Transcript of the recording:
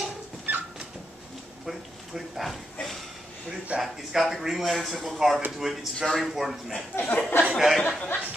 Put it back. Put it back. It's got the Green Lantern symbol carved into it. It's very important to me. Okay?